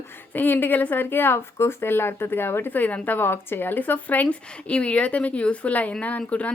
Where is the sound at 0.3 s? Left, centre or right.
Left.